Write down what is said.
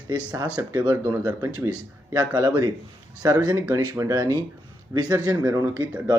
ते 6 सप्टेंबर 2025 या कालावधीत सार्वजनिक गणेश मंडळांनी विसर्जन मिरवणुकीत.